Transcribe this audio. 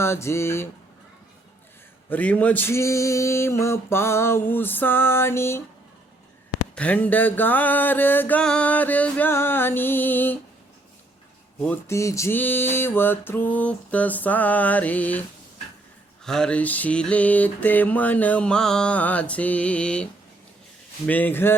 माझे. रिमझिम पाऊसानी, थंडगार गारव्यानी, होती जीव तृप्त सारे, हर्षिले ते मन माझे. मेघ.